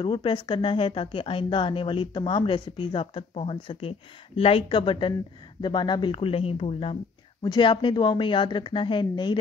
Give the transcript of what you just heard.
ज़रूर प्रेस करना है ताकि आइंदा आने वाली तमाम रेसिपीज़ आप तक पहुंच सके। लाइक का बटन दबाना बिल्कुल नहीं भूलना। मुझे आपने दुआओं में याद रखना है। नई।